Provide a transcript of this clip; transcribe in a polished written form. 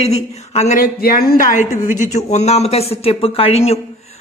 എഴുതി. അങ്ങനെ രണ്ടായിട്ട് വിഭജിച്ചു. ഒന്നാമത്തെ സ്റ്റെപ്പ് കഴിഞ്ഞു.